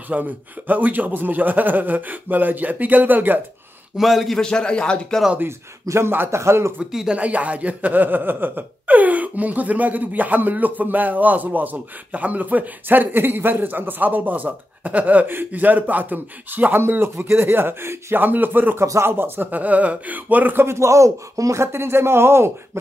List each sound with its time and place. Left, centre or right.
0.1 s speech: right
3.9 s a man's voice: centre
4.4 s speech: centre
5.9 s speech: right
6.3 s speech: right
6.8 s speech: centre
7.2 s speech: right
20.6 s a man's voice: right
21.7 s speech: right